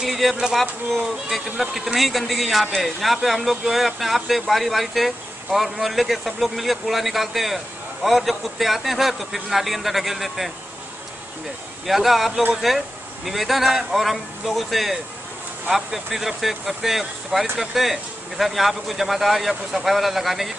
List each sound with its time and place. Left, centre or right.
0.0 s music: centre
0.6 s speech: centre
11.8 s speech: centre